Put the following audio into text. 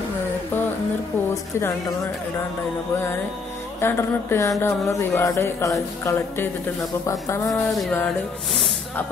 ഇപ്പോൾ ഇന്നൊരു പോസ്റ്റ് രണ്ടെണ്ണം ഇടാണ്ടായിരുന്നു. അപ്പോൾ ഞാൻ രണ്ടെണ്ണം ഇട്ടുകാണ്ട് നമ്മൾ റിവാർഡ് കളക്ട് ചെയ്തിട്ടുണ്ട്. അപ്പോൾ 10 റിവാർഡ്. അപ്പോൾ.